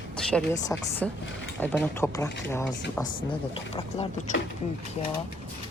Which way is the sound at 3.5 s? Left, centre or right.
Centre.